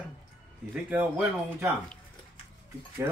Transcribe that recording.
Y sí quedó bueno, mucha. Quedó.